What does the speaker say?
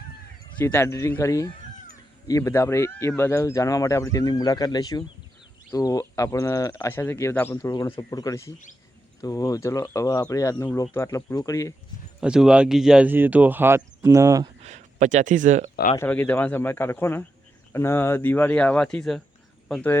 જે રીતના એડિટિંગ કરી, એ બધા આપણે એ બધા જાણવા માટે આપણે તેમની મુલાકાત લઈશું. તો આપણને આશા છે કે એ બધા આપણને થોડો ઘણો સપોર્ટ કરશે. તો ચલો, હવે આપણે આજનો બ્લોગ તો આટલો પૂરો કરીએ. હજુ વાગી જાય છે તો 7:50 છે, 8 વાગે જવાનું છે અમારે કારખાના અને દિવાળી આવવાથી છે, પણ તો.